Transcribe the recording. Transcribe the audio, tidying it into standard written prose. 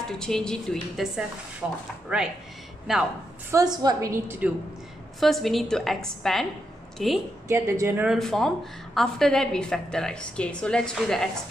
To change it to intercept form, right? Now, first what we need to do, first we need to expand, okay, get the general form. After that we factorize. Okay, so let's do the